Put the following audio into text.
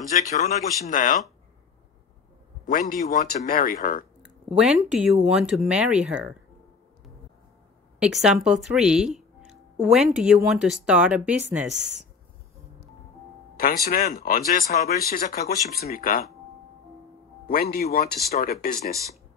언제 결혼하고 싶나요? When do you want to marry her? When do you want to marry her? Example 3. When do you want to start a business? 당신은 언제 사업을 시작하고 싶습니까? When do you want to start a business?